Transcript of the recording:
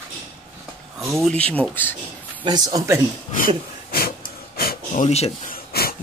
Holy smokes. Let's open. Holy shit.